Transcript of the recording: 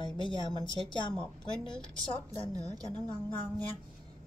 Rồi bây giờ mình sẽ cho một cái nước sốt lên nữa cho nó ngon ngon nha.